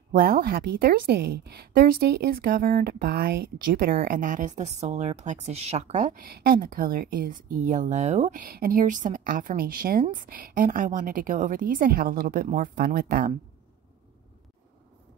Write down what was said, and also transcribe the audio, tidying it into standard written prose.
Well, happy Thursday. Thursday is governed by Jupiter, and that is the solar plexus chakra, and the color is yellow. And here's some affirmations, and I wanted to go over these and have a little bit more fun with them.